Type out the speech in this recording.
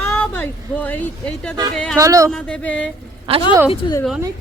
সব এইটা দেবে, চলো। দেবে, আসো। কিছু দেবে, অনেক।